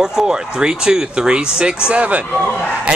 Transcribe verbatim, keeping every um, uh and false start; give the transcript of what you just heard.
four three two three six seven.